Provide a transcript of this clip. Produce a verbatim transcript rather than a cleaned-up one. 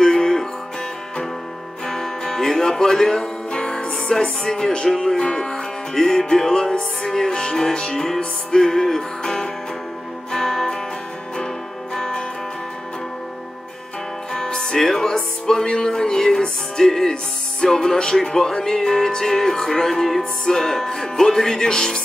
И на полях заснеженных и белоснежно чистых. Все воспоминания здесь, все в нашей памяти хранится. Вот видишь,